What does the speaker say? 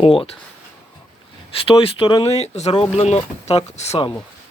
От. З тої сторони зроблено так само.